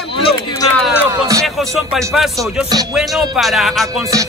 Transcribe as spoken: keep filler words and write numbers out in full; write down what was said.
Los consejos son pa'l paso. Yo soy bueno para aconsejar.